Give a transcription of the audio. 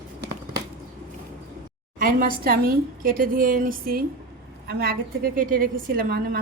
আইড় মাছটা আমি কেটে দিয়ে নিছি, আমি আগের থেকে কেটে রেখেছিলাম, মানে।